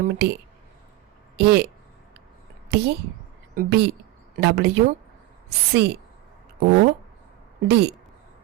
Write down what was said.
ఏమిటి? A T, B W, C O, D.